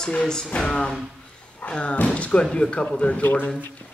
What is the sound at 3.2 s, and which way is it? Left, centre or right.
Speech, left.